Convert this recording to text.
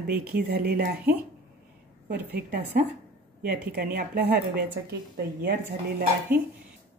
बेकही झालेला आहे परफेक्ट असा. या ठिकाणी आपला हा रव्याचा केक तयार झालेला आहे.